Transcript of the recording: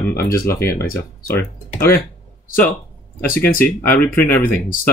I'm just laughing at myself. Sorry. Okay, so as you can see, I reprint everything.